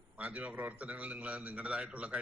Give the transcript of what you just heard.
മാധ്യമ പ്രവർത്തനങ്ങൾ നിങ്ങൾ നിങ്ങളുടേതായിട്ടുള്ള.